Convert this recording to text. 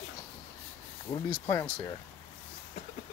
What are these plants here?